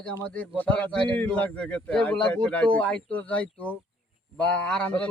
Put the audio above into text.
আমাদের বর্ডার সাইডের লোক এগুলা ঘুরতো, আইতো, যাইতো বা আরামে।